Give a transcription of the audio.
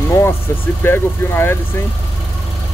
Nossa, se pega o fio na hélice, hein?